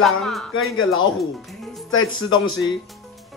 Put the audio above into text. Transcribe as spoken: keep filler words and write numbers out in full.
狼跟一个老虎在吃东西。